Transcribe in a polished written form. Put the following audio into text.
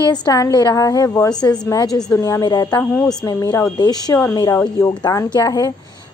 ये स्टैंड ले रहा है वर्सेस मैं जिस दुनिया में रहता हूँ उसमें मेरा उद्देश्य और मेरा योगदान क्या है।